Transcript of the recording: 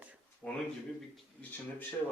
Onun gibi bir içinde bir şey var.